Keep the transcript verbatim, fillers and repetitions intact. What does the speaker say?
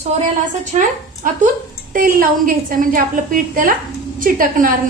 सोऱ्याला असं छान आतून तेल लावून घ्यायचं, म्हणजे आपलं पीठ त्याला चिटकणार नाही.